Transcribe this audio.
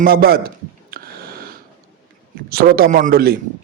বাদ। শ্রোতা মণ্ডলী,